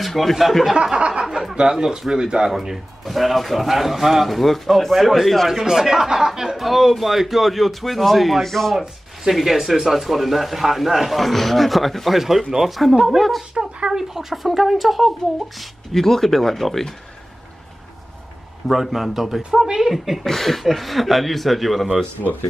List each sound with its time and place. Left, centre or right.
0.0 s speech: centre
0.9 s a sound: right
1.5 s speech: centre
5.5 s speech: centre
9.3 s speech: centre
12.2 s speech: centre
14.3 s speech: centre
15.9 s speech: centre
18.7 s speech: centre
20.2 s speech: centre